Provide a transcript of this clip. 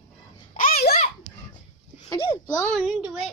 Hey, what? I'm just blowing into it.